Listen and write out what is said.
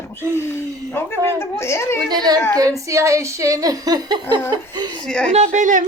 O gün ben de bu eri. Bu nelerken siyah eşeğini. Siyah Buna belem.